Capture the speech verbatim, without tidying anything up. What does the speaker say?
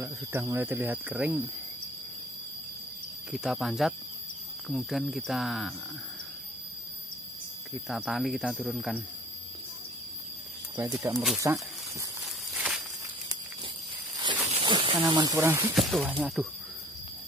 Sudah mulai terlihat kering, kita panjat, kemudian kita kita tali, kita turunkan supaya tidak merusak tanaman porang di bawahnya. Aduh.